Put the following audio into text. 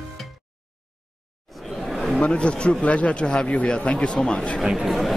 Manoj, it's a true pleasure to have you here. Thank you so much. Thank you.